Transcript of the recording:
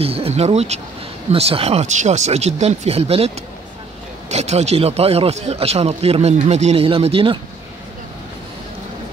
النرويج مساحات شاسعة جدا في هالبلد، تحتاج إلى طائرة عشان تطير من مدينة إلى مدينة.